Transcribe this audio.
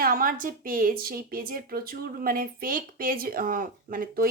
আমার যে পেজ, সেই পেজের প্রচুর মানে ফেক পেজ মানে।